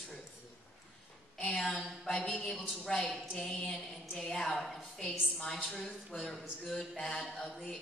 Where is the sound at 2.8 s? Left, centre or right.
Centre.